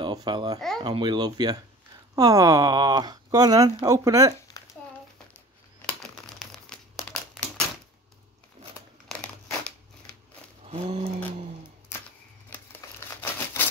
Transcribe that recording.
Little fella, and we love you. Ah, go on then, open it. Oh.